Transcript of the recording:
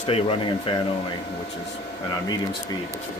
Stay running in fan only, which is, and on medium speed, which is